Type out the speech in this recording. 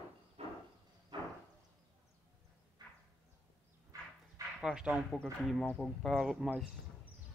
Afastar um pouco aqui, um pouco para mais.